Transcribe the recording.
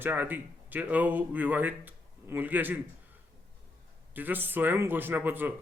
आधी जे अविवाहित मुलगी असेल तिचं स्वयं घोषणापत्र.